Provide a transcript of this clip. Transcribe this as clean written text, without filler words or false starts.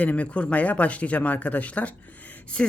Düzenimi kurmaya başlayacağım arkadaşlar. Siz